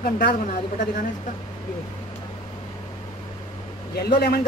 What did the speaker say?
Contrast बना है। दुपट्टा दिखाना इसका, ये देखिए येलो लेमन।